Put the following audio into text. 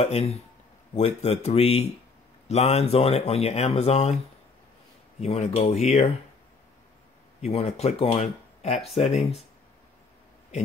Button with the three lines on it on your Amazon. You want to go here. You want to click on app settings. And